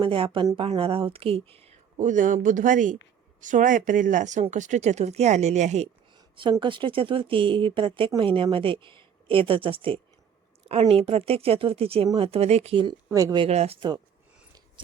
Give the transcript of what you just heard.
मध्ये आपण पाहणार आहोत की बुधवारी 16 एप्रिलला संकष्ट चतुर्थी आलेली आहे. संकष्ट चतुर्थी ही प्रत्येक महिन्यामध्ये येतच असते आणि प्रत्येक चतुर्थीचे महत्त्व देखील वेगवेगळं असतं.